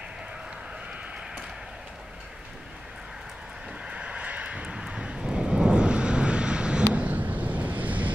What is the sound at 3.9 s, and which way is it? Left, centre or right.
Vehicle, right.